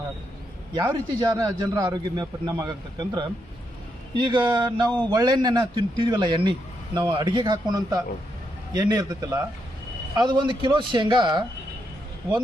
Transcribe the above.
ಯಾವ ರೀತಿ ಜನರ ಆರೋಗ್ಯದ ಮೇಲೆ ಪರಿಣಾಮ ಆಗತ್ತಂದ್ರೆ, ಈಗ ನಾವು ಒಳ್ಳೆಣ್ಣೆನ ತಿಂತೀವಲ್ಲ, ಎಣ್ಣೆ ನಾವು ಅಡುಗೆಗೆ ಹಾಕೊಂಡಂಥ ಎಣ್ಣೆ ಇರ್ತೈತಲ್ಲ, ಅದು 1 ಕಿಲೋ ಶೇಂಗಾ.